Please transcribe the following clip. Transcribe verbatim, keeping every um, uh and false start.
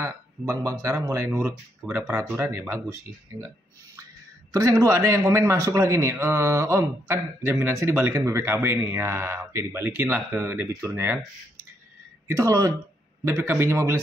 Bank-bank sekarang mulai nurut kepada peraturan ya bagus sih, ya enggak. Terus yang kedua ada yang komen masuk lagi nih, e, Om kan jaminan saya dibalikin B P K B nih ya, oke dibalikin lah ke debiturnya kan. Itu kalau B P K B-nya mobil